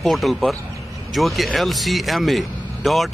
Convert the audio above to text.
Portal पर, जो कि lcma.